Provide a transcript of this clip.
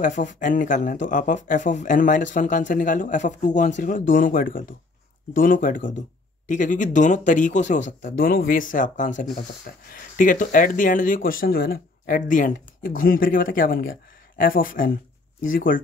F of N निकालना है तो आप f of n minus 1 का आंसर निकालो, F of 2 का आंसर निकालो, दोनों को ऐड कर दो, दोनों को ऐड कर दो, ठीक है, क्योंकि दोनों तरीकों से हो सकता है, दोनों वेज से आपका आंसर निकल सकता है, ठीक है। तो eight the and जो ये क्वेश्चन जो है ना, eight the and ये घूम फिर के पता क्या बन गया, f of n is equal।